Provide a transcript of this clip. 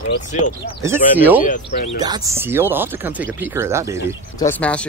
Bro, it's sealed. Is it sealed? Brand new. Yeah, it's brand new. That's sealed? I'll have to come take a peeker at that baby. Dustmaster.